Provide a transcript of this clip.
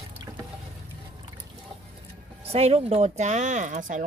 ใส่ลูกโดดจ้าเอาใส่ลง